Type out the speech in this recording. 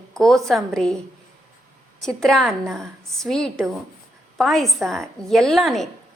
ಕೋಸಂಬರಿ, ಚಿತ್ರಾನ್ನ, sweet, ಪಾಯಸ ಎಲ್ಲನೇ.